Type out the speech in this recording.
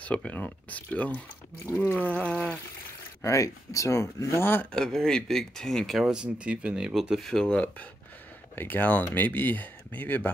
Hope I don't spill. All right, so not a very big tank. I wasn't even able to fill up a gallon, maybe about